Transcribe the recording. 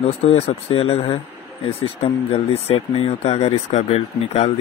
दोस्तों ये सबसे अलग है, ये सिस्टम जल्दी सेट नहीं होता। अगर इसका बेल्ट निकाल।